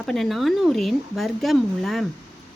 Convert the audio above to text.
அப்போ 400இன் வர்க்க மூலம்.